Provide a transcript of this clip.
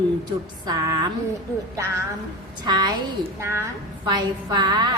1.3 1.3 ใช้ น้ ไฟฟ้า